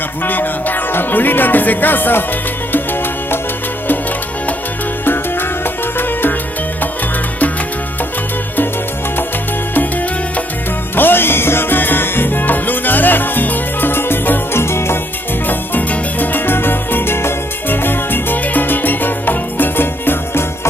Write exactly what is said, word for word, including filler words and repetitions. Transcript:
Capulina. Capulina que se casa. Óigame, Lunarejo.